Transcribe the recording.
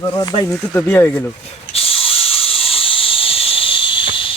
বরবাদ ভাই, মিতু তো বিয়ে হয়ে গেল।